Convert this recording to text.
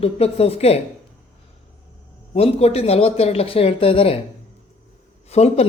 Duplex ಹೌಸ್ಗೆ 1 ಕೋಟಿ 42 ಲಕ್ಷ ಹೇಳ್ತಾ ಇದ್ದಾರೆ. ಸ್ವಲ್ಪ.